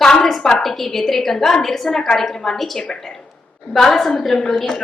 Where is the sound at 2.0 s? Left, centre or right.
Centre.